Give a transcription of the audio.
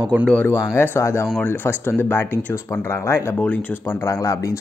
கொண்டு வருவாங்க. ஸோ அது அவங்க ஃபஸ்ட் வந்து பேட்டிங் சூஸ் பண்ணுறாங்களா இல்லை பவுலிங் சூஸ் பண்ணுறாங்களா அப்படின்னு.